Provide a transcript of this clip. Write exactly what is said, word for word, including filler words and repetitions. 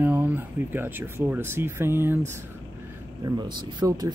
We've got your Florida sea fans. They're mostly filter.